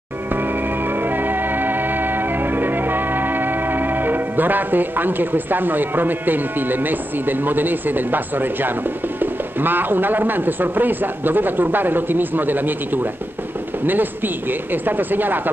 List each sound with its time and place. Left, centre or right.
0.3 s music: right
9.2 s speech: right